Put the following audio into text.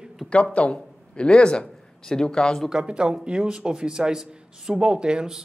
Do capitão, beleza? Seria o caso do capitão e os oficiais subalternos.